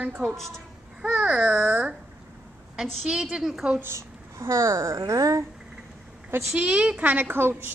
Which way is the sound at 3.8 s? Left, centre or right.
Right.